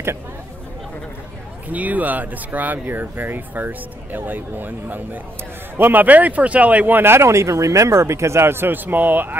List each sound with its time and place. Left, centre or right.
1.7 s speech: right
7.0 s speech: right